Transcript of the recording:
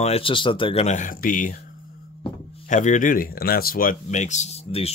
It's just that they're going to be heavier duty, and that's what makes these